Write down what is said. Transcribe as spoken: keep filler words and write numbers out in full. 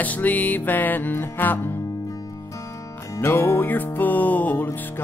Leslie Van Houten, I know you're full of scars.